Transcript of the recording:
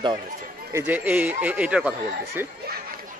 দেওয়া হয়েছে। এই যে এইটার কথা বলতেছি।